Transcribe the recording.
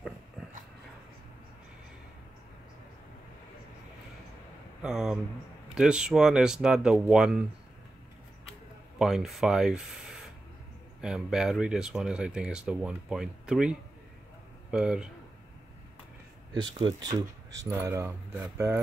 This one is not the 1.5 amp battery. This one is, I think, is the 1.3, but it's good too. It's not that bad.